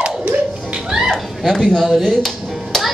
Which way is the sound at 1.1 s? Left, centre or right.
Centre.